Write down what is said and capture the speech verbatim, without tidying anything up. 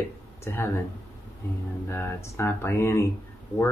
To heaven. And uh, it's not by any work.